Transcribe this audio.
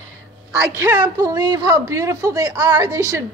I can't believe how beautiful they are. They should